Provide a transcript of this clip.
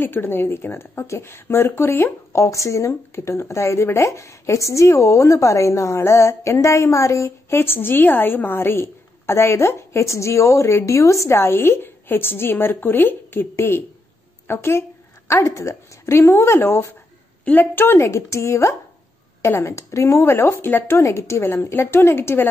Liquid എന്ന് എഴുതിയിരിക്കുന്നത്. Okay, മെർക്കുറിയും ഓക്സിജനും കിട്ടുന്നു. അതായത് ഇവിടെ HgO എന്ന് പറയുന്ന ആള് എന്തായി മാറി? Hg ആയി മാറി. അതായത് HgO reduced ആയി Hg mercury കിട്ടി. ഓക്കെ, അടുത്തത് removal of electronegative element. Removal of electronegative element. Electronegative.